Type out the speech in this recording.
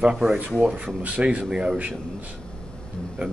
Evaporates water from the seas and the oceans and